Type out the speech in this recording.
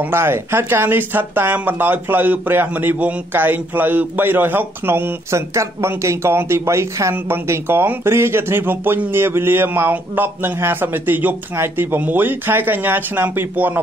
ដែរ។ ហេតុការណ៍នេះស្ថិតតាមបណ្ដោយផ្លូវព្រះមុនីវង្សកែងផ្លូវ360ក្នុងសង្កាត់បឹងកេងកងទី3ខណ្ឌបឹងកេងកងរាជធានីភ្នំពេញនាវេលាម៉ោង10:50នាទីយប់ថ្ងៃទី6ខែកញ្ញាឆ្នាំ